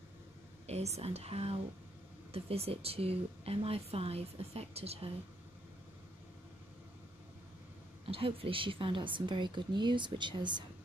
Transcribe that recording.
is and how the visit to MI5 affected her. And hopefully she found out some very good news, which has